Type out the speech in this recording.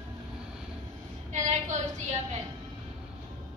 And I close the oven.